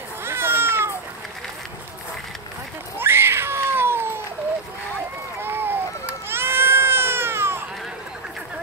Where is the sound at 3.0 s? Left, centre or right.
Right.